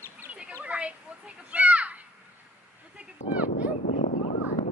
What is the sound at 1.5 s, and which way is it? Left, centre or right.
Children playing, right.